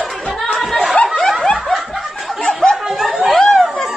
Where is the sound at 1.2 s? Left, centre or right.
Centre.